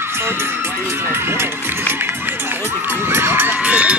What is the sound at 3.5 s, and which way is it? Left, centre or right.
Speech, right.